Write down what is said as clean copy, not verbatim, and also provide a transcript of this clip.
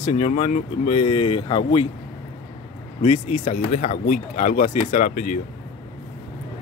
Señor Jagüí, Luis Izaguirre Jagüí, algo así es el apellido.